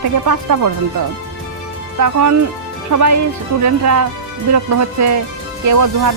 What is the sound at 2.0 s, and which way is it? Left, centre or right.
Speech, right.